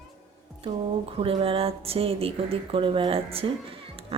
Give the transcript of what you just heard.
তো ঘুরে বেড়াচ্ছে, এদিক ওদিক করে বেড়াচ্ছে।